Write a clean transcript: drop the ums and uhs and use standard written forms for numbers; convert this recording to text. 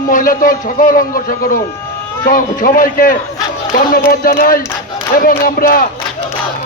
মহিলা দল, সকল অঙ্গ সংগঠন সবাইকে ধন্যবাদ জানাই এবং আমরা।